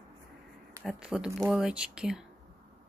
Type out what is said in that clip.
От футболочки.